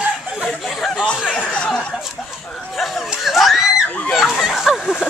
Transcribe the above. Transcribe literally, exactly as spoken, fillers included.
You guys.